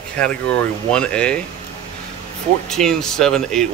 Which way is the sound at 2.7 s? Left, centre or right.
Centre.